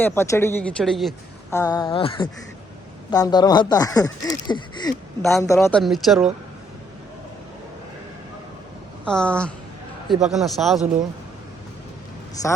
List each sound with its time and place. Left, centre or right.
0.0 s a woman's voice: centre
9.0 s a woman's voice: centre